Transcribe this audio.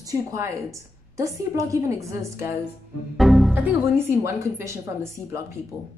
Too quiet. Does C Block even exist, guys? I think I've only seen one confession from the C Block people.